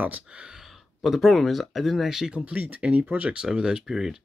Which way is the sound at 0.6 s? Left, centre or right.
Centre.